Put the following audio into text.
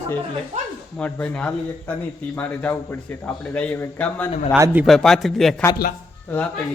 છે એટલે મોટભાઈને હાલી એકતા નહીં, તી મારે જવું પડશે. તો આપણે જઈએ હવે ગામમાં ને મારા હાર્દિકભાઈ પાથરી દે ખાટલા તો.